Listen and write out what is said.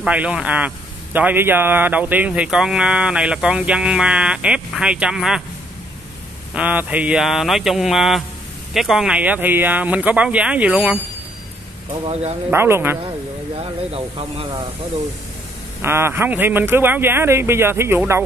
Bày luôn à. Rồi bây giờ đầu tiên thì con này là con Yanmar F200 ha. Nói chung cái con này thì mình có báo giá gì luôn không? Có báo giá. Báo luôn hả? Giá lấy đầu không hay là có đuôi? Không thì mình cứ báo giá đi. Bây giờ thí dụ đầu.